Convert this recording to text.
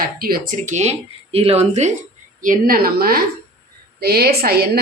சட்டி வச்சுருக்கேன். இதில் வந்து எண்ணெய் நம்ம லேசாக எண்ணெய்.